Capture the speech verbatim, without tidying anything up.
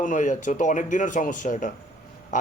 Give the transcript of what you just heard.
হয়ে যাচ্ছে। তো অনেক দিনের সমস্যা এটা।